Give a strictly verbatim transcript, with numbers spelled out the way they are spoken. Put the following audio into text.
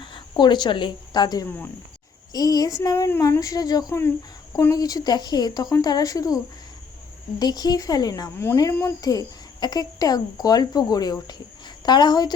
করে চলে তাদের মন। এই এস নামের মানুষরা যখন কোনো কিছু দেখে, তখন তারা শুধু দেখেই ফেলে না, মনের মধ্যে এক একটা গল্প গড়ে ওঠে। তারা হয়তো।